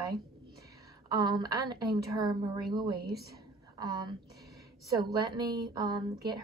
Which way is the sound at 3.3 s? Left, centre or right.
Centre.